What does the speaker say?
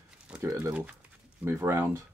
I'll give it a little move around.